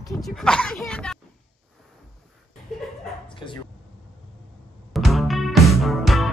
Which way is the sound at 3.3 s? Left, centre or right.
Centre.